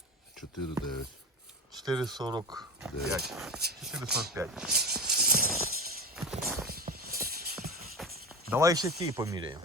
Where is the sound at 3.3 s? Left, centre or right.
Centre.